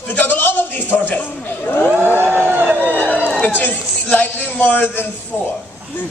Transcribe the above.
To juggle all of these torches, which is slightly more than 4.